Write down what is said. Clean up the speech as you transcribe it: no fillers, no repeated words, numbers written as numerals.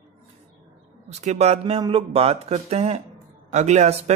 उसके बाद में हम लोग बात करते हैं अगले एस्पेक्ट।